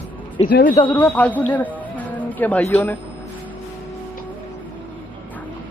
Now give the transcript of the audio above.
इसमें भी 10 रुपये फालतू ले इनके भाइयों ने।